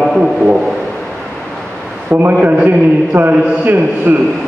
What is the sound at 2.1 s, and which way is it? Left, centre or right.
A man's voice, right.